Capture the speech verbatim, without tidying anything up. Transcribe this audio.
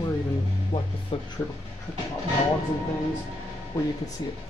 Or even like with the trick, trick top dogs and things, where you can see it.